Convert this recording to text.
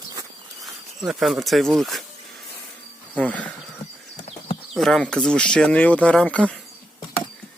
Напевно, цей вулик. О, рамка з вощиною, одна рамка.